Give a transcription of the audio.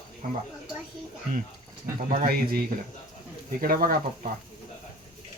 थांबा. आता बघा इझी. इकडं इकडं बघा पप्पा.